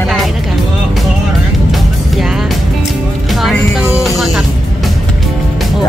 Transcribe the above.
Đó kìa. Dạ. Kho nước tương, kho thịt.